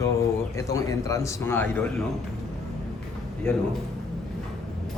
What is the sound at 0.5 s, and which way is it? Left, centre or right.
A man's voice, centre.